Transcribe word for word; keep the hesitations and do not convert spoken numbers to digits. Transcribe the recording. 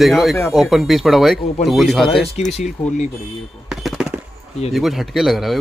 देख लो, एक open piece पड़ा हुआ है, तो वो दिखाते हैं। इसकी भी सील खोलनी पड़ेगी। ये कुछ हटके लग रहा है।